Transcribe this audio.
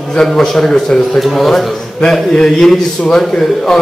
Güzel bir başarı göstereceğiz takım olarak ve yenicisi olarak.